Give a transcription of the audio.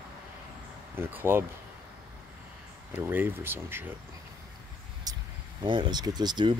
In a club. At a rave or some shit. All right, let's get this dude.